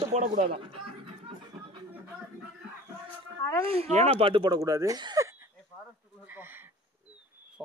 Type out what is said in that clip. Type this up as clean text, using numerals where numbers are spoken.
போடக்கூடாதான். ஏன்னா பாட்டு போடக்கூடாது?